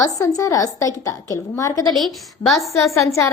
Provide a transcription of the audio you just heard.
Bus ಸಂಚಾರ ಸ್ಥಗಿತ. ಕೆಲವು ಮಾರ್ಗದಲ್ಲಿ ಬಸ್ ಸಂಚಾರ.